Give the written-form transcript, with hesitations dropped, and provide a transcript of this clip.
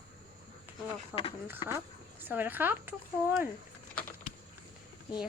ขอบคุณครับ สวัสดีครับทุกคน นี่